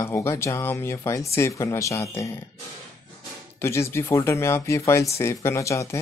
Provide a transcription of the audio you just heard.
होगा जहां हम ये फाइल सेव करना चाहते हैं। तो जिस भी फोल्डर में आप ये फाइल सेव करना चाहते हैं।